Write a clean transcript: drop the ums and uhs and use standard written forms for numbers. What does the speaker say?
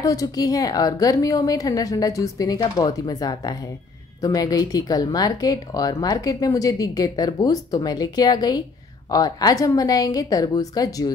हो चुकी है और गर्मियों में ठंडा ठंडा जूस पीने का बहुत ही मज़ा आता है। तो मैं गई थी कल मार्केट और मार्केट में मुझे दिख गए तरबूज, तो मैं लेके आ गई और आज हम बनाएंगे तरबूज का जूस।